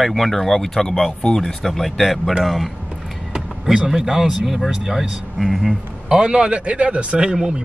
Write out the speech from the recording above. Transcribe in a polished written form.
Wondering why we talk about food and stuff like that, but There's a McDonald's University Heights. Mm-hmm. Oh no, ain't that the same one we